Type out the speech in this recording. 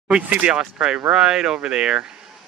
We see the osprey right over there.